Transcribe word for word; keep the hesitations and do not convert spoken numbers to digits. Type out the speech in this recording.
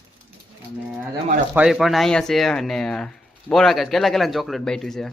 અને આજે અમારા ફઈ પણ અહીંયા છે. અને બોલા કેટલા કેટલા ચોકલેટ બાટ્યું છે?